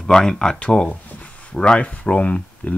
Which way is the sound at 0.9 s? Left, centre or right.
Left.